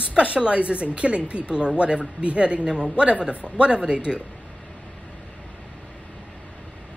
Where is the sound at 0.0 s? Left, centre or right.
Right.